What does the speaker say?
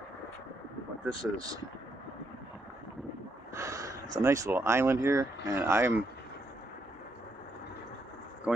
But this is, it's a nice little island here, and I'm going